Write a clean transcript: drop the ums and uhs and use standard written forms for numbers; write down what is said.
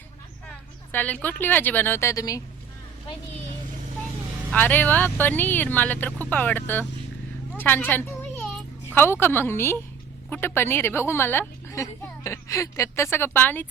चालेल. कुठली भाजी बनवताय तुम्ही? अरे वा, पनीर मला तर खूप आवडतं. छान छान. खाऊ का मग मी? कुठं पनीर आहे बघू मला. त्यात तर सगळं पाणीच.